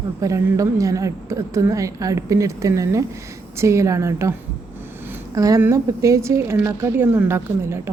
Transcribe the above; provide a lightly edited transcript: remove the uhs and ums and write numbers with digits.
അപ്പോൾ രണ്ടും ഞാൻ അടുപ്പിന്റെ അടുത്ത് തന്നെ ചെയ്യലാണ് കേട്ടോ. അങ്ങനെ അന്ന് പ്രത്യേകിച്ച് എണ്ണക്കടിയൊന്നും ഉണ്ടാക്കുന്നില്ല കേട്ടോ.